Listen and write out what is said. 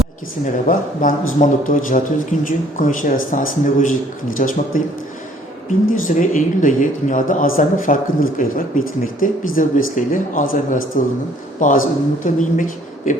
Herkese merhaba. Ben uzman doktor Cihat Özgüncü, Konya Şehir Hastanesi Nöroloji Kliniğinde çalışmaktayım. Bilindiği üzere Eylül ayı dünyada Alzheimer farkındalık ayı olarak belirtilmekte. Biz de bu vesileyle Alzheimer hastalığının bazı önemli noktalarına değinmek ve